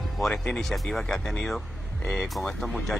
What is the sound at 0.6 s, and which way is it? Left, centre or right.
Speech, centre.